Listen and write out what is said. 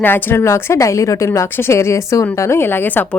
Natural vlogs, daily routine vlogs share చేస్తూ ఉంటాను. ఇలాగే సపోర్ట్.